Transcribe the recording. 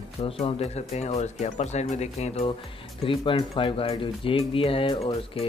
दोस्तों आप देख सकते हैं। और इसके अपर साइड में देखें तो 3.5 का जो जैक दिया है और इसके।